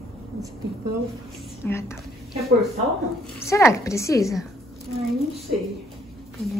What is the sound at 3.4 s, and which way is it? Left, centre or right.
Speech, centre.